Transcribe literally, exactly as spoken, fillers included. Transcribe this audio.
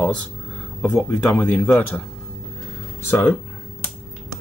Of what we've done with the inverter. So.